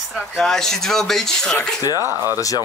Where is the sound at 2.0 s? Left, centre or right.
Right.